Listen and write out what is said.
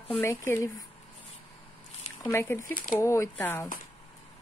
Como é que ele ficou e tal.